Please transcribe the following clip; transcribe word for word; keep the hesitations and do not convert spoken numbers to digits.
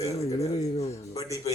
But இப்போ.